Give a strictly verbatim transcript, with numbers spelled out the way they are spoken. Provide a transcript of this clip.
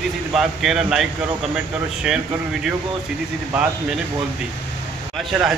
सीधी सीधी बात कह रहा, लाइक करो, कमेंट करो, शेयर करो वीडियो को। सीधी सीधी बात मैंने बोल दी। माशाल्लाह।